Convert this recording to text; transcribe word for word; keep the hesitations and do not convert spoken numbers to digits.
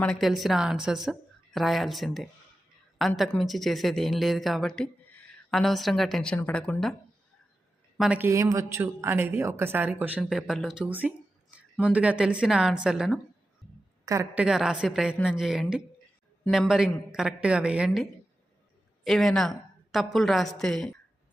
మనకు తెలిసిన ఆన్సర్స్ రాయాల్సిందే. అంతకుమించి చేసేది ఏం లేదు కాబట్టి అనవసరంగా టెన్షన్ పడకుండా మనకి ఏం వచ్చు అనేది ఒక్కసారి క్వశ్చన్ పేపర్లో చూసి ముందుగా తెలిసిన ఆన్సర్లను కరెక్ట్గా రాసే ప్రయత్నం చేయండి. నెంబరింగ్ కరెక్ట్గా వేయండి. ఏవైనా తప్పులు రాస్తే.